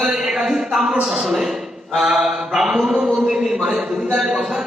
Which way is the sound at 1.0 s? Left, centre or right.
Centre.